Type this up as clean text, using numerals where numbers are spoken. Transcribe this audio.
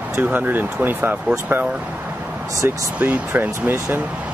225 horsepower, 6-speed transmission.